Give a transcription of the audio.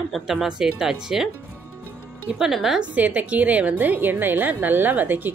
மொத்தமாக சேர்த்தாச்சு. இப்போ நம்ம சேர்த்த கீரையை வந்து எண்ணெயில் நல்லா வதக்கி.